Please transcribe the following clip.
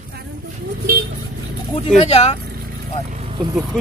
Kucing saja. Untuk kucing.